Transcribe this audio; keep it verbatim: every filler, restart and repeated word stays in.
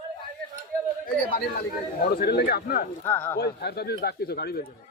এই যে বাড়ির মালিক। মোটরসাইকেল নাকি আপনার? হ্যাঁ হ্যাঁ। ওই ফায়ার সার্ভিস ডাকতেছো, গাড়ি বের করো।